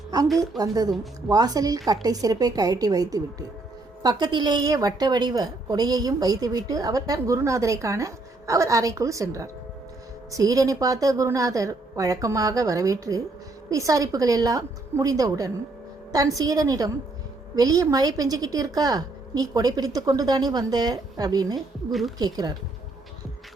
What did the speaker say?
அங்கு வந்ததும் வாசலில் கட்டை செருப்பை கழட்டி வைத்துவிட்டு பக்கத்திலேயே வட்ட வடிவ கொடையையும் வைத்துவிட்டு அவர் தன் குருநாதரை காண அவர் அறைக்குள் சென்றார். சீடனை பார்த்த குருநாதர் வழக்கமாக வரவேற்று விசாரிப்புகள் எல்லாம் முடிந்தவுடன் தன் சீடனிடம், வெளியே மழை பெஞ்சுக்கிட்டு இருக்கா, நீ கொடை பிடித்து கொண்டு தானே வந்த அப்படின்னு குரு கேட்கிறார்.